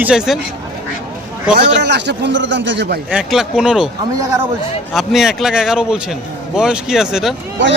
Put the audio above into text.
কি চাইছেন? কত? ভাই, ওরা লাস্টে 15 দাম চাইছে ভাই। 1 লাখ 15। আমি 11 বলছি। আপনি 1 লাখ 11 বলছেন। বয়স কি আছে এটা? বয়স।